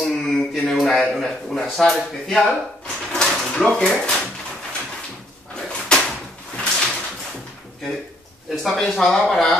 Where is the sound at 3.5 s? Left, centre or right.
Centre.